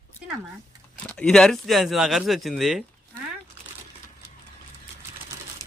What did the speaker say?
తినమ్మా. ఇది అరిసి ఝాన్సీ, నాకు అరిసి వచ్చింది. ఆ?